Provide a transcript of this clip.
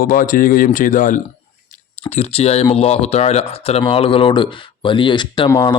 ചെയ്യുകയും ചെയ്താൽ തീർച്ചയായും അല്ലാഹു തആല അത്തരം ആളുകളോട് വലിയ ഇഷ്ടമാണ്.